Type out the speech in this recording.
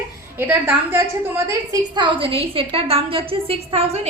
এটার দাম যাচ্ছে তোমাদের 6000। এই সেটটার দাম যাচ্ছে 6000।